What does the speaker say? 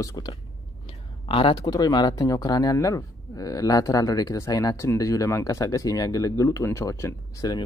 ቁጥር 4 ቁጥር ወይም አራተኛው cranial nerve lateral rectus፣ አይናችን እንደዚሁ ለማንቀሳቀስ የሚያገለግሉ ጡንቻዎችን።